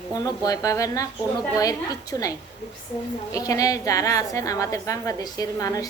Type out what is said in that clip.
কোনো ভয় পাবেন না, কোনো ভয়ের কিচ্ছু নাই। এখানে যারা আছেন আমাদের বাংলাদেশের মানুষ।